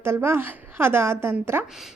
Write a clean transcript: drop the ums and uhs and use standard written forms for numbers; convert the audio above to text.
ಅಲ್ವಾ? ಅದಾದ ನಂತರ.